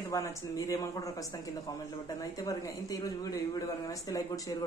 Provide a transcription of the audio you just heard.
బాగా నచ్చింది. మీరు ఏమనుకుంటారో ఖచ్చితంగా కింద కామెంట్లో పెట్టండి. అయితే మరి ఇంత ఈ రోజు వీడియో, ఈ వీడియో కనుక నచ్చితే లైక్ కూడా షేర్.